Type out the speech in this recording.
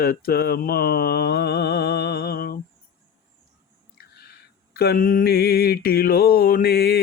కన్నీటిలోనే.